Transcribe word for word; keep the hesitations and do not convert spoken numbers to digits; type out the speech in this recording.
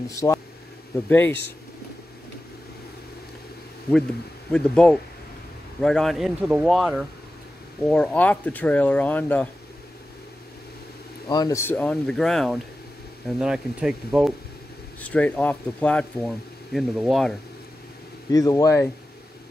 Slide the base with the with the boat right on into the water or off the trailer on the on the, on the ground, and then I can take the boat straight off the platform into the water. Either way,